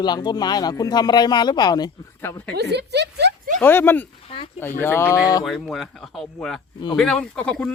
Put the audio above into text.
หลังต้นไม้นะคุณทำอะไรมาหรือเปล่านี่ ทำอะไร อุ้ยซิบซิบซิบ เฮ้ยมัน ตาคิด ไอ้ยา ไม่ใช่กินในบ่อยมัวนะเอามัวนะโอเคนะผมก็ขอบคุณ